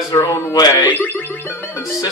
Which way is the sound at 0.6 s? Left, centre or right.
Left.